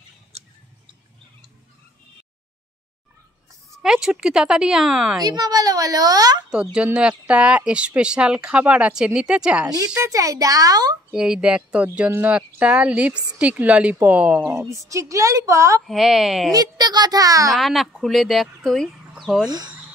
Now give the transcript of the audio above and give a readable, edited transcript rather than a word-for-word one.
এই ছুটকি, তাড়াতাড়ি আয়। কি মা, বলো বলো। তোর জন্য একটা স্পেশাল খাবার আছে, নিতে চাস? নিতে চাই, দাও। এই দেখ, তোর জন্য একটা lipstick lollipop. Lipstick lollipop? হ্যাঁ। মিথ্যে কথা। না না, খুলে দেখ তুই, খোল।